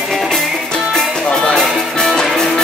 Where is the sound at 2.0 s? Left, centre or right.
Centre.